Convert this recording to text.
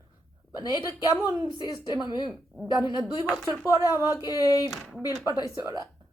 মানে এটা কেমন সিস্টেম আমি জানি না। 2 বছর পরে আমাকে এই বিল পাঠাইছে ওরা।